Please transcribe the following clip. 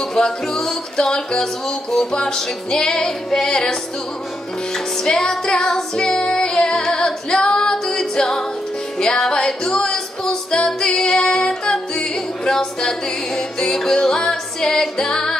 Вокруг только звук упавших дней перестук. Свет развеет, лед уйдет, я войду из пустоты. Это ты, просто ты, ты была всегда.